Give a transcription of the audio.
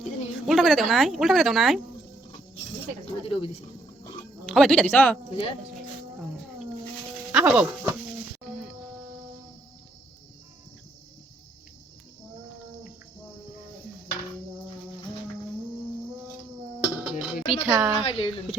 উল্টা করে দাও নাই, উল্টা করে দাও নাই। হবে দুইটা দিছ। আহা বাবু। পিঠা।